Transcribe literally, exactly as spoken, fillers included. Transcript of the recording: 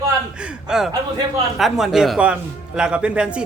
ก่อน เออ อันหมดเทปก่อน อัดม้วนเทปก่อนแล้วก็เป็นแผ่นซี